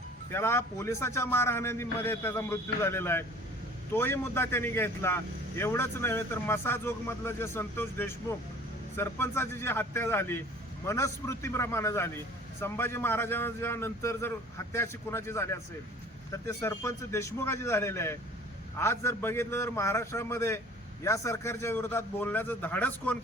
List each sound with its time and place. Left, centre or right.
0.3 s a man's voice: centre